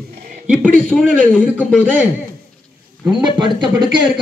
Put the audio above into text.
இப்படி சூழ்நிலையில இருக்கும்போது ரொம்ப படுத்த படுக்க இருக்க.